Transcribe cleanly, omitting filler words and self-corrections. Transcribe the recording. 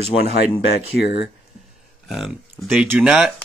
There's one hiding back here. They do not